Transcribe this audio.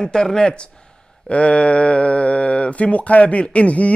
الإنترنت في مقابل انهيار.